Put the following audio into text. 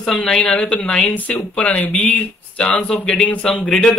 सम 9 आ रहा है तो 9 से ऊपर आने, B chance of getting sum greater.